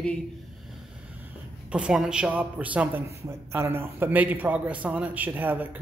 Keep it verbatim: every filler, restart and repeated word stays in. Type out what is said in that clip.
Performance shop or something, but I don't know. But making progress on it, should have it.